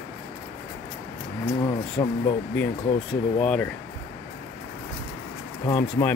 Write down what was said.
Oh, something about being close to the water. Calms my